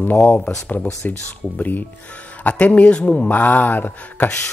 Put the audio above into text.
Novas para você descobrir. Até mesmo o mar, cachoeiras.